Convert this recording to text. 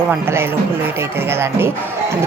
వంటలు అయ్యేలోపు లేట్ అవుతుంది కదండి.